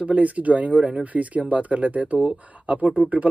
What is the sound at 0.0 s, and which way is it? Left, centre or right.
Speech, right.